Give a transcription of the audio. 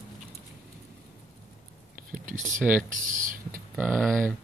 56, 55.